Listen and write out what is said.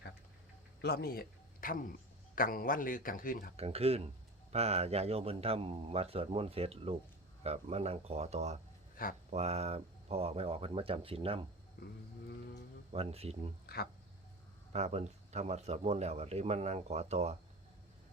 ครับ รอบนี้ทำกลางวันหรือกลางคืนครับ กลางคืนพาญาโยมเพิ่นทำวัดสวดมนต์เสร็จลูกก็มานั่งขอต่อ ครับ เพราะว่าพอออกไม่ออกเพิ่นมาจำศีลนำ อืม วันศีล ครับ พาเพิ่นทำวัดสวดมนต์แล้วก็เลยมานั่งขอต่อ